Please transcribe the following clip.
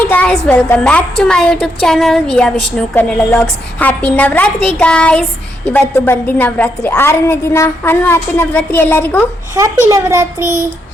Guys, welcome back to my YouTube channel, Viya Vishnu Kannada Vlogs. Happy Navratri, guys. ಇವತ್ತು ಬಂದು ನವರಾತ್ರಿ ಆರನೇ ದಿನ. ಅನು, happy Navratri ಎಲ್ಲರಿಗೂ. ಹ್ಯಾಪಿ ನವರಾತ್ರಿ.